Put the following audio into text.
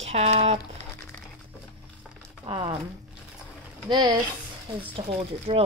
Cap. This is to hold your drill.